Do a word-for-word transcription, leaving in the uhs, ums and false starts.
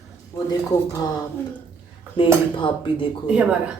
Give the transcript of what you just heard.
वो देखो भाप, मेरी भाप भी देखो. हे बघा.